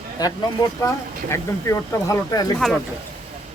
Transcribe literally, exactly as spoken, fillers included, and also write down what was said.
এক নম্বরটা একদম পিওরটা, ভালোটা অ্যালেক্স ভালোটা। জর্জেট।